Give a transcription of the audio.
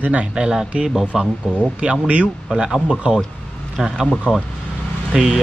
Thế này, đây là cái bộ phận của cái ống điếu gọi là ống mực hồi, ống mực hồi. Thì.